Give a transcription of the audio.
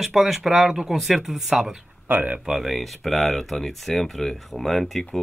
Podem esperar do concerto de sábado? Ora, podem esperar o Tony de sempre, romântico.